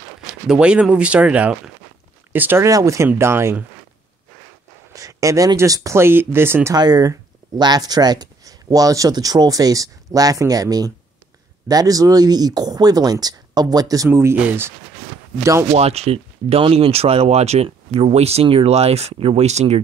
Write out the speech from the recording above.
The way the movie started out, it started out with him dying. And then it just played this entire laugh track while it showed the troll face laughing at me. That is literally the equivalent of what this movie is. Don't watch it. Don't even try to watch it. You're wasting your life. You're wasting your